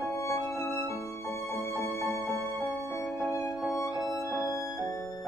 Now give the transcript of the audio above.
(no speech)